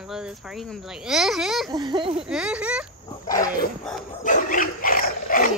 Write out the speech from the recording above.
I love this part. He's gonna be like, uh-huh, uh-huh. Yeah.